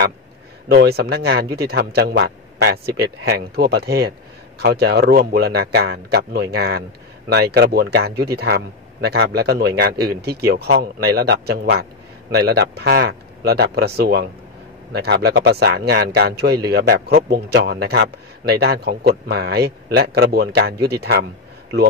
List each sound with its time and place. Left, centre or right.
0.7 s speech: right